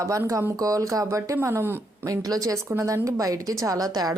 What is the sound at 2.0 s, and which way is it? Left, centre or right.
A woman's voice, right.